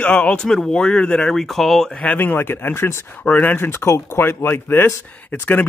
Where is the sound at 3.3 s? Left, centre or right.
Left.